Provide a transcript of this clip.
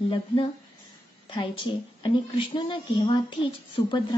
લગ્ન થાય છે અને કૃષ્ણના કહેવાથી જ સુભદ્રા.